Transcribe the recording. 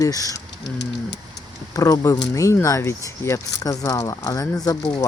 Пробивний навіть, я б сказала, але не забувай.